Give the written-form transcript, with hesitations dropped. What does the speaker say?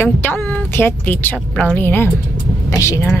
Coob coob thiab ti tshaj plaws li na. Tam sim no na.